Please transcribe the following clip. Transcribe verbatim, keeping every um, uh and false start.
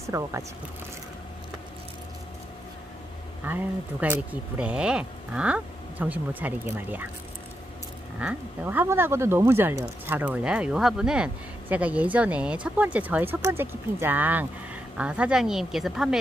스러워가지고. 아유, 누가 이렇게 이쁘래? 어? 정신 못 차리게 말이야. 아, 화분하고도 너무 잘, 잘 어울려요. 이 화분은 제가 예전에 첫 번째, 저희 첫 번째 keeping장 아, 사장님께서 판매.